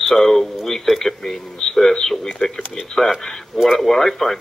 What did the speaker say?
So we think it means this, or we think it means that. What I find